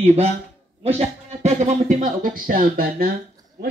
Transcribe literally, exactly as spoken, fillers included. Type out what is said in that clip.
Kwiba, oshanga yateekamu omutima ogw'okushambana.